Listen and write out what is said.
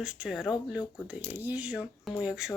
Що я роблю, куди я їжджу. Тому якщо